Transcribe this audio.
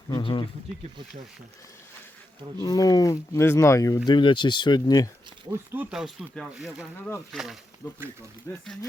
Він тільки потіки почався. Коротше, Ну, не знаю, дивлячись сьогодні. Ось тут, а ось тут я заглядав вчора, до прикладу, де сильніше.